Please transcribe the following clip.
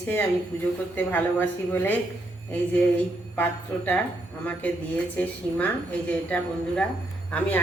আমি পুজো করতে ভালোবাসি বলে এই যে এই পাত্রটা আমাকে দিয়েছে সীমা। এই যে এটা বন্ধুরা, আমি।